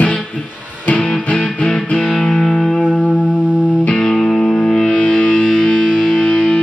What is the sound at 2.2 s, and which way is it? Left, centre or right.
Music, centre.